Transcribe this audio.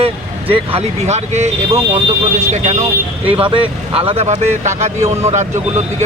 যে খালি বিহারকে এবং অন্ধ্রপ্রদেশকে কেন এইভাবে আলাদাভাবে টাকা দিয়ে অন্য রাজ্যগুলোর দিকে।